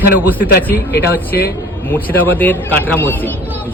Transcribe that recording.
এখানে উপস্থিত আছি, এটা হচ্ছে মুর্শিদাবাদের কাটরা মসজিদ।